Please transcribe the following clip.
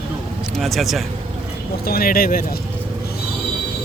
আচ্ছা আচ্ছা। বর্তমানে এটাই ভাইরাল।